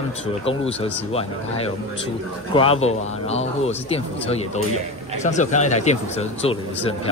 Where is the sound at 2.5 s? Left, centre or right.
Centre.